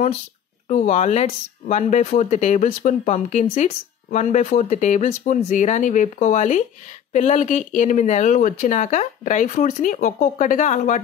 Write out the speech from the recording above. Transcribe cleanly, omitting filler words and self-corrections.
2 walnuts, 1/4 tablespoon pumpkin seeds, 1/4 tablespoon జీరాని వేపుకోవాలి. పిల్లలకి 8 నెలలు వచ్చినాక డ్రై ఫ్రూట్స్ని ఒక్కొక్కటిగా అలవాటు.